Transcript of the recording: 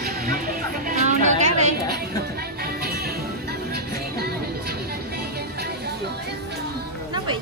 Đưa cá đi. Nó bị.